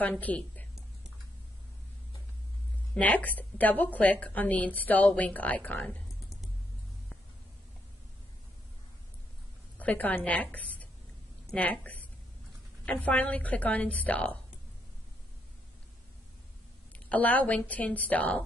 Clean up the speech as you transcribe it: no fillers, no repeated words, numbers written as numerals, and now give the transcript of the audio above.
On Keep. Next, double-click on the Install Wnck icon. Click on Next, Next, and finally click on Install. Allow Wnck to install.